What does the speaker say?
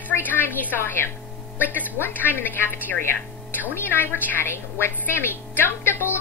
Every time he saw him. Like this one time in the cafeteria, Tony and I were chatting when Sammy dumped a bowl of